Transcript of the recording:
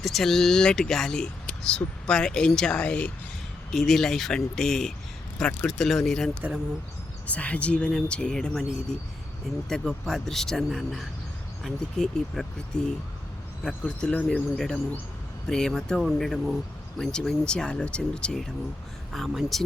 చల్లటి గాలి, super enjoy. ఇది లైఫ్ అంటే. ప్రకృతిలో నిరంతరము సహజీవనం చేయడం అనేది ఎంత గొప్ప అదృష్టం నాన్న. అందుకే ఈ ప్రకృతిలో నేను ఉండడము, ప్రేమతో ఉండడము, మంచి మంచి ఆలోచనలు చేయడము, ఆ మంచి.